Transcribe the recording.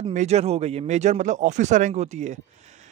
Major हो गई है। मेजर मतलब ऑफिसर रैंक होती है।